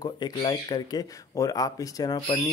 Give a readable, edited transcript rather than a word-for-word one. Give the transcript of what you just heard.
को एक लाइक करके, और आप इस चैनल पर।